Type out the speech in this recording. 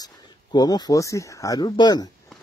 como fosse área urbana.